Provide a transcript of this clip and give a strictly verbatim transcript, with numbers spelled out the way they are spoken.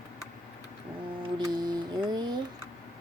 우리의.